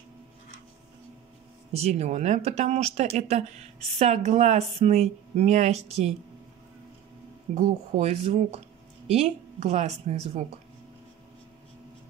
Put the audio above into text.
Зеленая, потому что это согласный мягкий глухой звук и гласный звук.